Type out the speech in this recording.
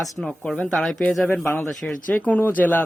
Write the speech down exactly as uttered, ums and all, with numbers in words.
Knock করবেন, তারাই পেয়ে যাবেন বাংলাদেশের যে কোনো জেলা।